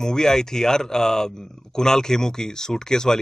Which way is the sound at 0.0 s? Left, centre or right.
Centre.